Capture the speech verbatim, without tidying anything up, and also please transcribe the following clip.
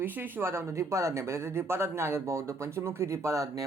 ವಿಶೇಷವಾದ ಒಂದು ದೀಪಾರಾಧನೆ, ಬೆಲ್ಲದ ದೀಪಾರಾಧನೆ ಆಗಿರ್ಬಹುದು, ಪಂಚಮುಖಿ ದೀಪಾರಾಧನೆ.